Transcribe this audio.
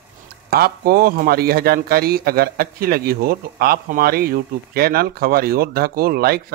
आपको हमारी यह जानकारी अगर अच्छी लगी हो तो आप हमारे YouTube channel खबर योद्धा को लाइक।